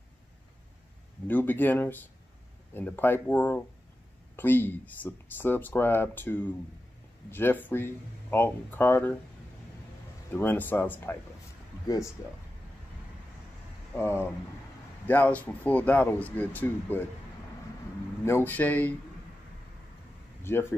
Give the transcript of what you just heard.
New beginners in the pipe world, please subscribe to Jeffrey Alton Carter, the Renaissance Piper. Good stuff. Dallas from Full Dotto is good too, but no shade. Jeffrey